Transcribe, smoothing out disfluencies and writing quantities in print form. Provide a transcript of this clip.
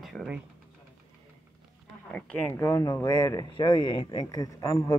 Actually, I can't go nowhere to show you anything because I'm hooked.